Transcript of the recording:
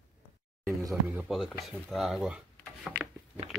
E, meus amigos, eu posso acrescentar água aqui.